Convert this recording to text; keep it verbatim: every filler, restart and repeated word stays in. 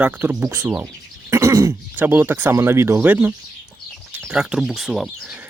Трактор буксував. Це було так само на відео видно. Трактор буксував.